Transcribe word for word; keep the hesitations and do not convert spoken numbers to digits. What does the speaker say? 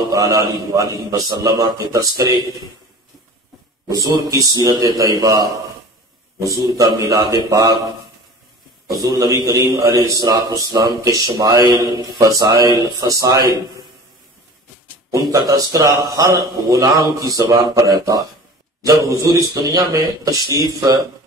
ताला अलैहि वसल्लम के तज़किरे, हुजूर की सीरत तय्यबा, हुजूर का मिलाद पाक, हुजूर नबी करीम अलैहिस्सलाम के शमाइल, फ़ज़ाइल, ख़साइल, उनका तज़किरा हर गुलाम की ज़बान पर रहता है। जब हुजूर इस दुनिया में तशरीफ।